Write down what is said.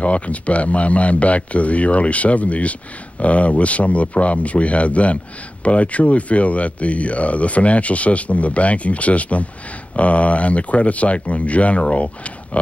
Harkens back my mind back to the early 70s with some of the problems we had then. But I truly feel that the financial system, the banking system, and the credit cycle in general